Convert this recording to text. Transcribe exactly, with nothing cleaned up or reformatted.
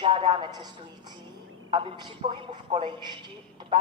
Žádáme cestující, aby při pohybu v kolejišti dbali.